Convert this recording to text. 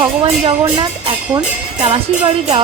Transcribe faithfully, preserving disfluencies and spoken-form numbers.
ভগবান জগন্নাথ এখন মাসির বাড়ি যাওয়ার।